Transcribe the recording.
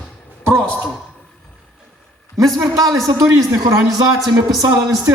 Просто. Ми зверталися до різних організацій, ми писали листи.